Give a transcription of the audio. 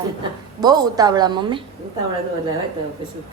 બહુ ઉતાવળા મમ્મી. ઉતાવળા તો એટલે હોય તો પછી.